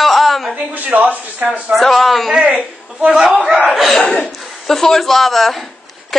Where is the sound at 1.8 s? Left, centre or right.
Centre.